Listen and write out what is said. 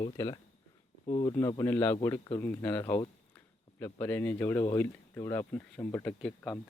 त्याला पूर्णपणे लागवड करून घेणार आहोत. आपल्या पर्यायाने जेवढं होईल तेवढं आपण 100% काम.